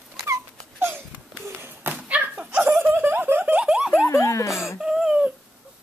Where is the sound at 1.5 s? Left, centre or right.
Right.